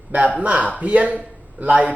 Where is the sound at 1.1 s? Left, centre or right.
Right.